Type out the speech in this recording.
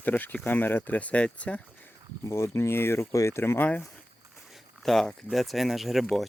Трошки камера трясеться, бо однією рукою тримаю. Так, де цей наш грибочок?